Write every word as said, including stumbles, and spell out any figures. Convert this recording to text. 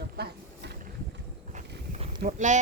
ไป หมดแล้ว